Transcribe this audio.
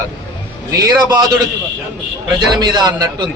వీరబాదుడు ప్రజల మీద అన్నట్టుంది.